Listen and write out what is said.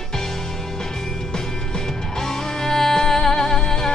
(no speech)